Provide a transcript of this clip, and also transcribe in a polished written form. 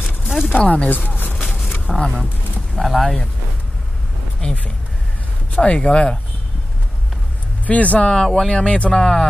Deve estar lá mesmo. Tá lá mesmo. Vai lá e... Enfim. Isso aí, galera. Fiz o alinhamento na